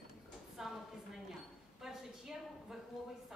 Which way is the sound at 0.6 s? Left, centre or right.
Centre.